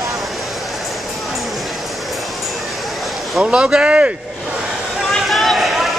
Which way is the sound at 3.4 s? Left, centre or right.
Centre.